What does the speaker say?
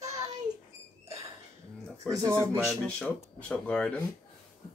Of course, this is my bishop, Bishop Gordon.